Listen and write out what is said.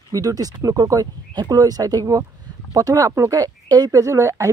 ভিডিঅ'টো স্কিপ নকৰাকৈ শেষলৈ চাই থাকিব। প্ৰথমে আপোনালোকে এই পেজলৈ আহিব।